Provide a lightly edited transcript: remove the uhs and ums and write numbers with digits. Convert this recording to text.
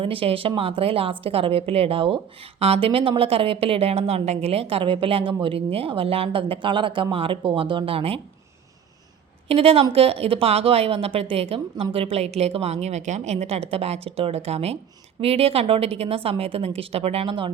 അതിന് ശേഷം മാത്രമേ ലാസ്റ്റ് കറിവേപ്പില ഇടാവൂ. ആദ്യമേ നമ്മൾ കറിവേപ്പില ഇടണമെന്നുണ്ടെങ്കിൽ കറിവേപ്പില അങ്ങ് മൊരിഞ്ഞ് വല്ലാണ്ട് അതിന്റെ കളറൊക്കെ മാറിപ്പോവും. അതുകൊണ്ടാണേ. ഇനിതേ നമുക്ക് ഇത് പാകമായി വന്നപ്പോഴത്തേക്കും നമുക്കൊരു പ്ലേറ്റിലേക്ക് വാങ്ങി വെക്കാം. എന്നിട്ട് അടുത്ത ബാച്ച് ഇട്ട് കൊടുക്കാമേ. വീഡിയോ കണ്ടുകൊണ്ടിരിക്കുന്ന സമയത്ത് നിങ്ങൾക്ക് ഇഷ്ടപ്പെടുകയാണെന്നുണ്ടെങ്കിൽ.